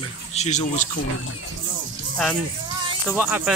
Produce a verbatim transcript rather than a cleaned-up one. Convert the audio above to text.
She's always calling me. Um, so what happened?